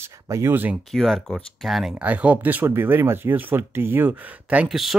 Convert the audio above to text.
by using QR code scanning. I hope this would be very much useful to you. Thank you so